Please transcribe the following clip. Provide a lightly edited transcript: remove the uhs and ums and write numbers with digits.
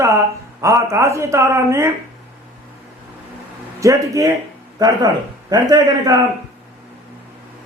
ఆ కాశీ తారాన్ని చేతికి కడతాడు. కడితే కనుక.